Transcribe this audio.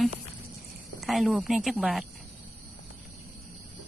ถ่ายรูปแหน่จักบาท